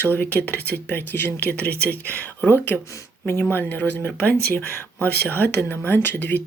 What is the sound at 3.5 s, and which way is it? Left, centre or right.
Speech, left.